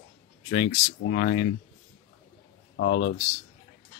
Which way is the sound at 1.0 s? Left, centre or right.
Left.